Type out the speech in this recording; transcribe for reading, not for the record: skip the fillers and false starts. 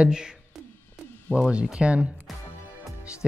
Edge well as you can.